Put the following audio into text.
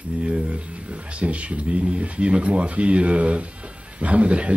في حسين الشربيني، في مجموعة، في محمد الحلو.